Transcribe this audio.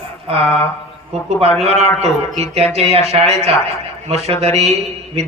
खूप खूप अभिमान वाटतो की त्यांच्या या शाळेचा मत्स्योदरी.